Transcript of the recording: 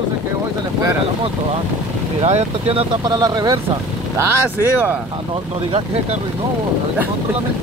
Que hoy se le pone a la moto, ¿ah? Mira, esta tienda está para la reversa. Ah, sí, va. Ah, no, no digas que ese carro es nuevo. Nosotros la